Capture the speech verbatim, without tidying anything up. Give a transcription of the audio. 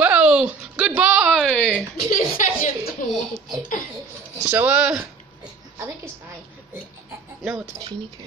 Well, goodbye. So, uh, I think it's nine. No, it's a genie.